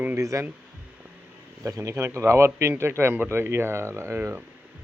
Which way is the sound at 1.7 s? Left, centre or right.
Right.